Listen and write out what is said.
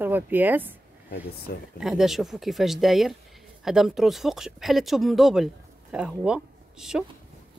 3 pièces. هذا ال simple. هذا شوفوا كيفاش داير، هذا مطروز فوق بحال الثوب مدوبل. ها هو شوف.